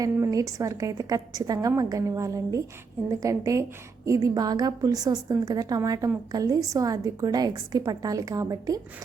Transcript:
10 minutes వరకు అయితే ఖచ్చితంగా మగ్గనివ్వాలండి. ఎందుకంటే ఇది బాగా పులుసు వస్తుంది కదా టమాటా ముక్కల్ది, సో అది కూడా ఎగ్స్కి పట్టాలి కాబట్టి.